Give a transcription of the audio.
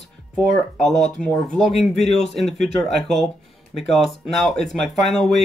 for a lot more vlogging videos in the future, I hope, because now it's my final week.